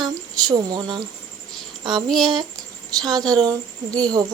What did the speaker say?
সুমনা। আমি এক সাধারণ গৃহবধূ।